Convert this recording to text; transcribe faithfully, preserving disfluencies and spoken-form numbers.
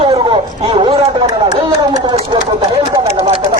ಈ ಹೋರಾಟವನ್ನು ನಾವೆಲ್ಲರೂ ಮುಂದುವರಿಸಬೇಕು ಅಂತ ಹೇಳ್ತಾ ನನ್ನ ಮಾತನ್ನ.